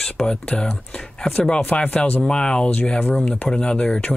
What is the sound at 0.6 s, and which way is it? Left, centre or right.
Speech, centre.